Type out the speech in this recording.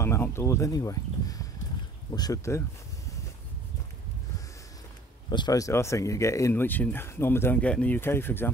Outdoors anyway, or should do. I suppose the other thing you get in, which you normally don't get in the UK, for example.